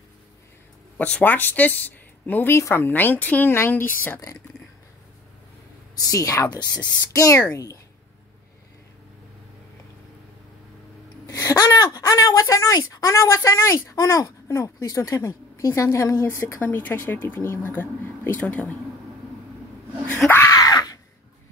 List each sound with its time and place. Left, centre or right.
0.9 s speech: centre
2.5 s a woman's voice: left
6.0 s speech: left
6.5 s speech: left
7.2 s speech: left
11.2 s a sound: left
12.3 s a woman's voice: left
16.6 s speech: left
20.5 s screaming: left